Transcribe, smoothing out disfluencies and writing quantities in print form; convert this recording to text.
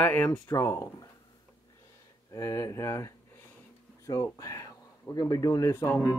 I Am Strong. And so we're going to be doing this song.